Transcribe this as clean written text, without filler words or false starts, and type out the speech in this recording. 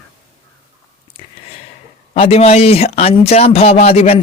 ആദ്യമായി അഞ്ചാം ഭാവാധിപൻ